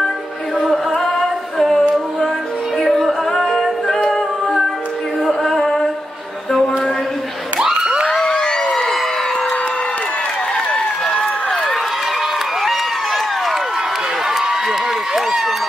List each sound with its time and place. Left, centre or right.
0.6 s music: centre
0.9 s a capella: centre
5.2 s music: centre
8.1 s a sound: centre
10.7 s run: left
12.6 s crowd: centre
14.2 s a sound: centre